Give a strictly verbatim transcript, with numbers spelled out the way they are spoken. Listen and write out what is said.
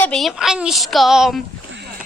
Benim annişkom.